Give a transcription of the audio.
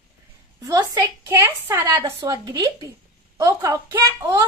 Você quer sarar da sua gripe? Ou qualquer